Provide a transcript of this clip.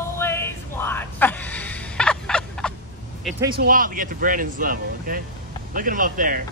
Always watch. It takes a while to get to Brandon's level, okay? Look at him up there.